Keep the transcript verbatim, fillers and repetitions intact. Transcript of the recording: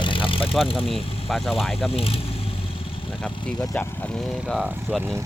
นะครับปลาช่อนก็มีปลาสวายก็มี นะครับ ที่เขาจับอันนี้ก็ส่วนหนึ่ง